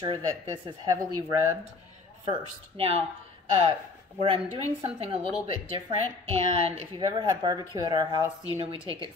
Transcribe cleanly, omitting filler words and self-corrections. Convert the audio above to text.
Sure that this is heavily rubbed first. Now, where I'm doing something a little bit different, and if you've ever had barbecue at our house, you know we take it